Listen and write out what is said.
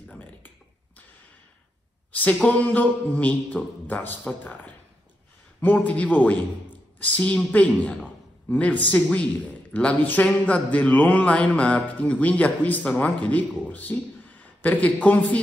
d'America. Secondo mito da sfatare. Molti di voi si impegnano nel seguire la vicenda dell'online marketing, quindi acquistano anche dei corsi, perché confidano.